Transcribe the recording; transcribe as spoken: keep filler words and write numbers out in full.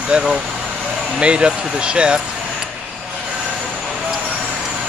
That'll mate up to the shaft.